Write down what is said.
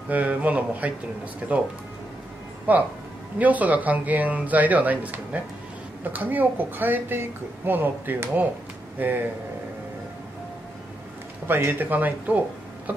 ものも入ってるんですけど、まあ尿素が還元剤ではないんですけどね、髪をこう変えていくものっていうのを、やっぱり入れていかないと。例